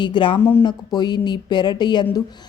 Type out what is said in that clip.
నీ గ్రామమునకు పోయి నీ పెరటియందు.